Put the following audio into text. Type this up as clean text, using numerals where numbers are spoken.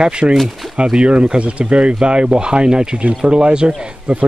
Capturing the urine because it's a very valuable high nitrogen fertilizer, but for